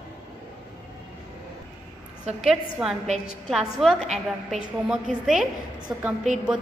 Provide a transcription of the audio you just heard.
So kids, one page classwork and one page homework is there. So complete both.